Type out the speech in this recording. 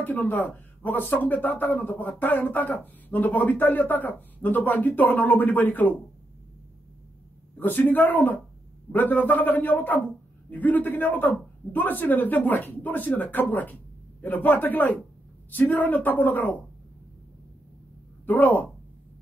Noda vakasakubetataka, noda vakatayanataka, noda vakaveitaliataka, noda vaqitora na loma ni bai ni Kalou. Iko sega ni qarauna, baleta na cakacaka ni Yalo Tabu, ni veiliutaki ni Yalo Tabu, dua na siga ena ceburaki, dua na siga ena kaburaki, ena vakatakilai. Sega ni rawa ni tabonaka rawa. Turaga,